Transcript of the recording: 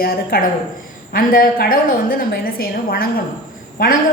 யார்? கடவுள். அந்த கடவுளை வந்து நம்ம என்ன செய்யணும்? வணங்கணும். வணங்க.